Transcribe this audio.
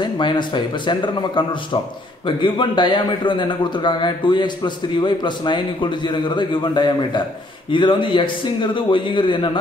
Minus 5. இப்போ centre நம்ம கண்டுபிடிச்சிட்டோம். இப்போ கிவன் டயாமீட்டர் வந்து என்ன கொடுத்துருக்காங்க? 2x plus 3y plus 9 equal to 0ங்கிறது given diameter. இதில் வந்து எக்ஸுங்கிறது ஒய்ங்கிறது என்னன்னா